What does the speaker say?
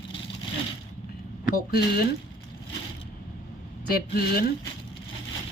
6 ผืน 7 ผืน